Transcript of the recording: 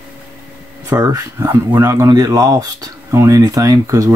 First, we're not going to get lost on anything because we're